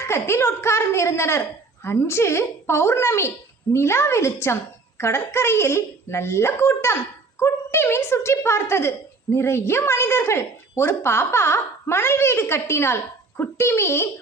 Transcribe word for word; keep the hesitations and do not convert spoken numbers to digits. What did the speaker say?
பக்கத்தில் உட்கார்ந்திருந்தனர். அன்று பௌர்ணமி, நிலா வெளிச்சம், கடற்கரையில் நல்ல கூட்டம். குட்டி மீன் சுற்றி பார்த்தது. நிறைய மனிதர்கள். ஒரு பாப்பா மணல் வீடு கட்டினாள். குட்டி மீன்.